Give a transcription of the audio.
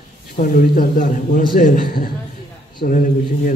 Ci fanno ritardare. Buonasera, sorella Cuciniello.